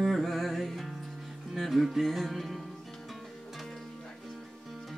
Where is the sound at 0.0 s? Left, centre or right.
Centre.